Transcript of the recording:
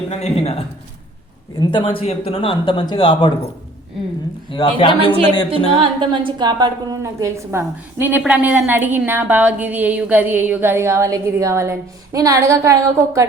చెప్పినా నేను వినా. ఎంత మంచిగా చెప్తున్నానో అంత మంచిగా కాపాడుకో. ఇక ఆ ఫ్యామిలీ ఎంత మంచి ఉందని చెప్తున్నా. చెప్తున్నావో అంత మంచి కాపాడుకున్నావు నాకు తెలుసు బావ. నేను ఎప్పుడన్నా ఏదన్నా అడిగినా బావ గిది వేయు గది వేయు గది కావాలి గిది కావాలని, నేను అడగక అడగక ఒక్కటి.